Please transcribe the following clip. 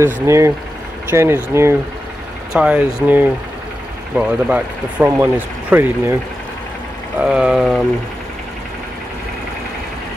Is new, chain is new, tire is new. Well, at the back, the front one is pretty new.